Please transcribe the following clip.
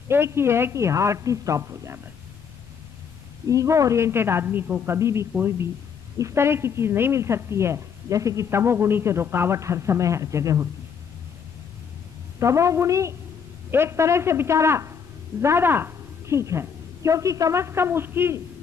एक ही है कि हार्ट ही स्टॉप हो जाए बस। ईगो ओरिएंटेड आदमी को कभी भी कोई भी इस तरह की चीज नहीं मिल सकती है जैसे कि तमोगुणी के रुकावट हर समय हर जगह होती है। तमोगुणी एक तरह से बेचारा ज्यादा ठीक है, क्योंकि कम से कम उसकी